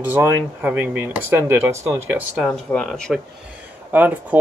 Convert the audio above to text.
Design having been extended. I still need to get a stand for that actually. And of course